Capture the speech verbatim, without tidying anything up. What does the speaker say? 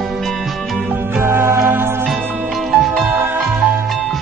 (no speech)